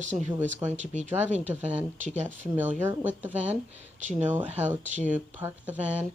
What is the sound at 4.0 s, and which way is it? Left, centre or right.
Speech, right.